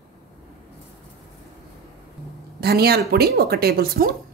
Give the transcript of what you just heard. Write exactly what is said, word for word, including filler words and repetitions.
ధనియాల పొడి ఒక టేబుల్ స్పూన్.